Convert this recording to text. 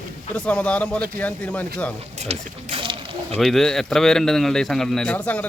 ഒരു ശ്രമദാനം പോലെ ചെയ്യാൻ തീരുമാനിച്ചതാണ്. അത് ശരി. അപ്പോൾ ഇത് എത്ര പേരുണ്ട് നിങ്ങളുടെ ഈ സംഘടനയിൽ? ഞങ്ങളുടെ സംഘടന.